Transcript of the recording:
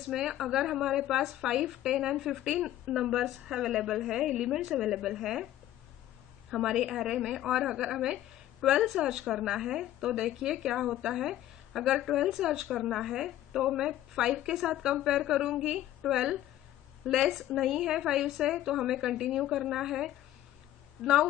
में अगर हमारे पास 5, 10 and 15 numbers available है, एलिमेंट्स अवेलेबल है हमारे एरे में, और अगर हमें 12 सर्च करना है तो देखिए क्या होता है। अगर 12 सर्च करना है तो मैं 5 के साथ कंपेयर करूंगी, 12 लेस नहीं है 5 से, तो हमें कंटिन्यू करना है। नाउ.